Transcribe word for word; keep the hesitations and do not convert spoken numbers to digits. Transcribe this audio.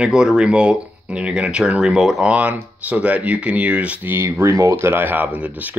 Go to remote, and then you're gonna turn remote on so that you can use the remote that I have in the description.